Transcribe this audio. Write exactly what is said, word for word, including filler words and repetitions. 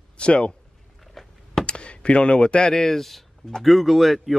So if you don't know what that is, Google it. You'll